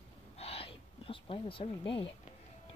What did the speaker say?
I must play this every day.